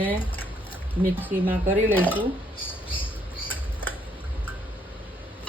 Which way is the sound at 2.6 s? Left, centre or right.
Left.